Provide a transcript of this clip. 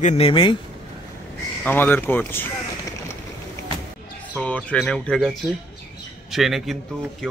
নেমেই আমাদের কোচ। তো ট্রেনে উঠে গেছি। ট্রেনে কিন্তু কেউ